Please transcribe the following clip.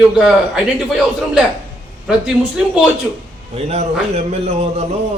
ఒక ఐడెంటిఫై అవసరం లే, ప్రతి ముస్లిం పోవచ్చు. పోయినారు ఎమ్మెల్యే హోదాలో.